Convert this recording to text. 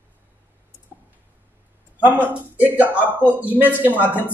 हम एक आपको इमेज के माध्यम।